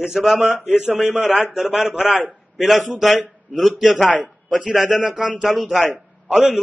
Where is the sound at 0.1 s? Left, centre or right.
Centre.